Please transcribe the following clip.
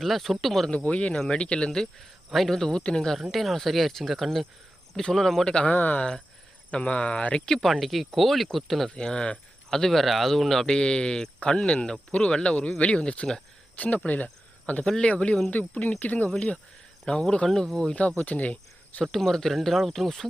இல்லை சொட்டு மருந்து போய் நான் மெடிக்கல்லேருந்து வாங்கிட்டு வந்து ஊற்றுனுங்க. 2 நாள் சரியாயிருச்சுங்க கண்ணு. அப்படி சொன்னால் நம்ம மட்டும் நம்ம ரிக்கி பாண்டிக்கு கோழி குத்துனது அது வேறு, அது ஒன்று அப்படியே கண் இந்த புரு வெள்ளை ஒரு வெளியே வந்துருச்சுங்க சின்ன பிள்ளையில. அந்த வெள்ளையாக வெளியே வந்து இப்படி நிற்கிதுங்க வெளியே. நான் கூட கண்ணு இதாக போச்சுங்க. சொட்டு மருந்து 2 நாள் ஊற்றுனுங்க.